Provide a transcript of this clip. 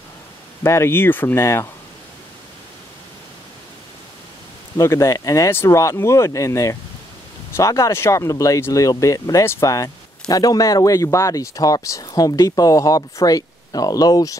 About a year from now. Look at that. And that's the rotten wood in there. So I got to sharpen the blades a little bit, but that's fine. Now, it don't matter where you buy these tarps, Home Depot, Harbor Freight, or Lowe's.